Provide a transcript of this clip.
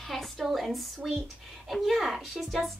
Pastel and sweet, and yeah, she's just